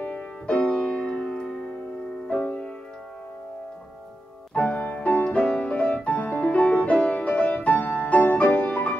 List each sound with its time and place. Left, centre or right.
0.0 s music: left
2.4 s music: left
4.6 s music: left